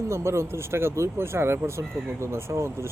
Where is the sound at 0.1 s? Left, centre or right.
Right.